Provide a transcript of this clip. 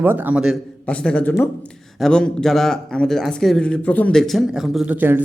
আমাদের পাশে থাকার জন্য। এবং যারা আমাদের আজকের ভিডিওটি প্রথম দেখছেন, এখন পর্যন্ত চ্যানেলটি